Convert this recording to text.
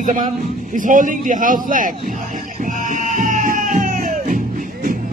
Zaman is holding the house flag.